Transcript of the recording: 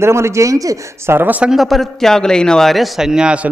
ఇంద్రములు జయించి సర్వసంగ పరిత్యాగులైన వారే సన్యాసులు.